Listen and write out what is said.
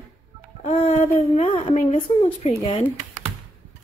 Other than that, I mean, this one looks pretty good.